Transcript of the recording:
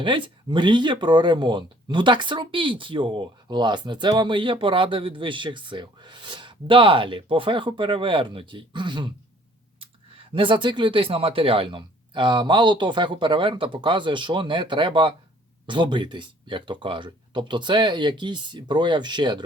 Мріє про ремонт. Ну так зробіть його, власне, це вам і є порада від вищих сил. Далі, по феху перевернутій. Не зациклюйтесь на матеріальному. Мало того, феху перевернута показує, що не треба жлобитись, як то кажуть. Тобто це якийсь прояв щедрості.